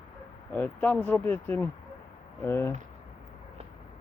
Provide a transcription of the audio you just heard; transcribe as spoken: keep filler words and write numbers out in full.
E, Tam zrobię tym e,